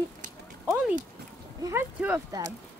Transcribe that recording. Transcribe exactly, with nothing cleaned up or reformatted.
Only, he has two of them.